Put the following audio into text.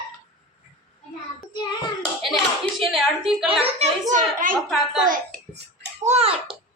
એને ખીસીને અડધી કલાક થઈ છે બફાતા.